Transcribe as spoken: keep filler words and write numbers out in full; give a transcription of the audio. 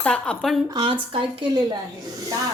आता आपण आज काय केलेलं आहे? डाळ.